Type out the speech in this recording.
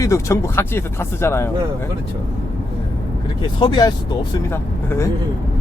도 전국 각지에서 다 쓰잖아요. 네, 그렇죠. 그렇게 섭외할 수도 없습니다.